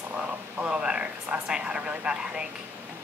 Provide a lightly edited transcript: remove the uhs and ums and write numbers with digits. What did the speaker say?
A little better because last night I had a really bad headache.